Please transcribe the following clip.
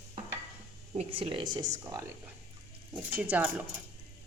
మిక్సీలో వేసేసుకోవాలి, మిక్సీ జార్లో.